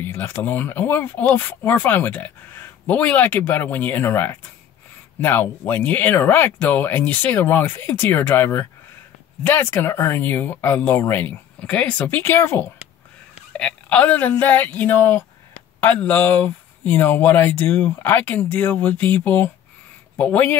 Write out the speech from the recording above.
Be left alone. And we're fine with that. But we like it better when you interact. Now, when you interact, though, and you say the wrong thing to your driver, that's going to earn you a low rating. Okay, so be careful. Other than that, I love what I do. I can deal with people. But when you're